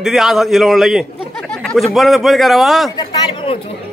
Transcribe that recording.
दीदी हाथ हिलाउन लगी कुछ बन तो बोल कर।